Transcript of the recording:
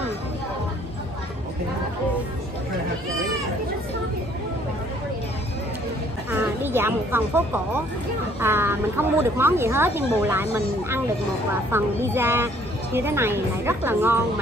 Đi dạo một vòng phố cổ, mình không mua được món gì hết nhưng bù lại mình ăn được một phần pizza như thế này lại rất là ngon.